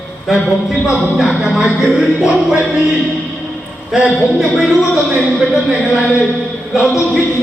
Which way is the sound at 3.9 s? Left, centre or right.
Centre.